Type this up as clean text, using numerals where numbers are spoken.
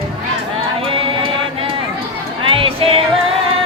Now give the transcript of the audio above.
Narayan. I.